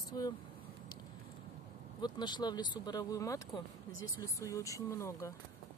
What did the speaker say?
Вот нашла в лесу боровую матку. Здесь в лесу ее очень много.